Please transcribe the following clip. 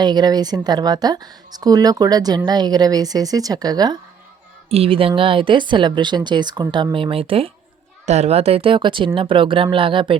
ఎగరవేసిన తర్వాత స్కూల్లో కూడా జెండా ఎగరవేసేసి చక్కగా ఈ విధంగా అయితే సెలబ్రేషన్ చేసుకుంటాం మేమైతే. తర్వాత అయితే ఒక చిన్న ప్రోగ్రామ్ లాగా.